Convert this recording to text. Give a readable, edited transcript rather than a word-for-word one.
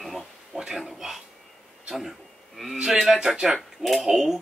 咁啊，我聽到哇，真係喎！所以咧就即係我好。